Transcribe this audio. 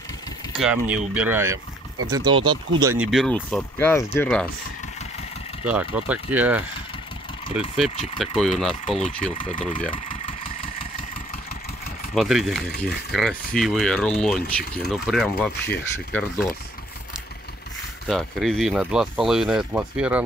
Камни убираем. Вот это вот откуда они берутся? Вот каждый раз. Так, вот такие прицепчик такой у нас получился, друзья. Смотрите, какие красивые рулончики. Ну прям вообще шикардос. Так, резина 2,5 атмосфера.